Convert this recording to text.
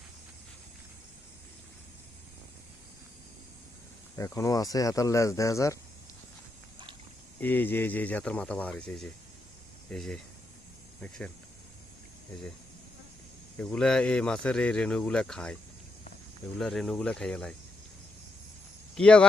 এখনো আছে হাতার লেজ দেখা যার। এই যে এই যে এই যে হাতার মাথা বার হয়েছে, এই যে এই যে দেখছেন, এই যে এগুলা এই মাছের এই রেণুগুলা খায়, এগুলা রেণুগুলা খাইয়ে লাই। কি?